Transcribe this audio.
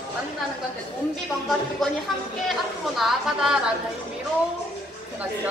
만나는 건데 논비건과 비건이 함께 앞으로 나아가다라는 의미로 제가.